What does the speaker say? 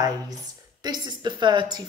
This is the 30